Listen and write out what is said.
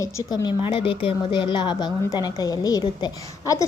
ಹೆಚ್ಚು ಕಮ್ಮಿ ಮಾಡಬೇಕು ಎಂಬುದು ಎಲ್ಲ ಆ ಭಗವಂತನ ಕೈಯಲ್ಲಿ ಇರುತ್ತೆ. ಆದಷ್ಟು.